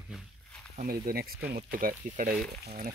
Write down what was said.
ಆಮೇಲೆ ಇದು ನೆಕ್ಸ್ಟ್ ಮುತ್ತುಗ ಈ ಕಡೆ.